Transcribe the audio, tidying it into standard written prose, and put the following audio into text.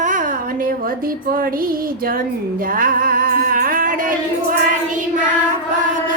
અને વધી પડી જંજાળ. યુવાનીમાં પગ.